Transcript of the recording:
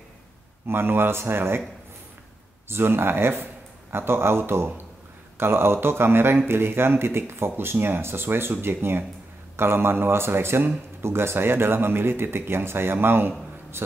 Manual select, zone AF, atau auto. Kalau auto, kamera yang pilihkan titik fokusnya sesuai subjeknya. Kalau manual selection, tugas saya adalah memilih titik yang saya mau.